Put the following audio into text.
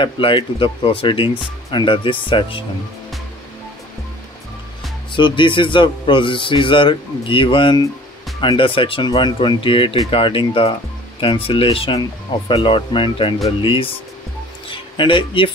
Apply to the proceedings under this section. So this is the procedure given under section 128 regarding the cancellation of allotment and the lease. And if